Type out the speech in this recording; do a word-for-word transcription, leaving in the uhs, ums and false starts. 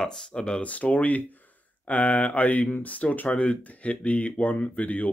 That's another story. Uh, I'm still trying to hit the one video.